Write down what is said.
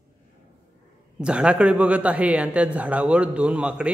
झाडाकडे बघत आहे आणि त्या झाडावर दोन माकडे.